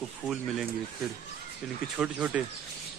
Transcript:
फूल मिलेंगे, फिर इनके छोटे छोटे।